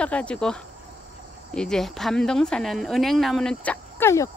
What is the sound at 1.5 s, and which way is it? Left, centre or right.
Speech, centre.